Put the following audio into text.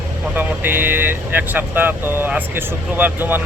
মোটামুটি এক সপ্তাহ। তো আজকে শুক্রবার জুমার।